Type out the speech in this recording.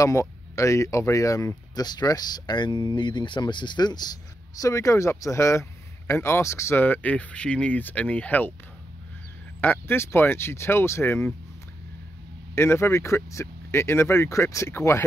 Somewhat of a distress and needing some assistance. So he goes up to her and asks her if she needs any help. At this point, she tells him in a very cryptic way.